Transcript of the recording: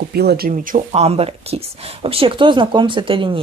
Купила Jimmy Choo Amber Kiss. Вообще, кто знаком с этой линейкой?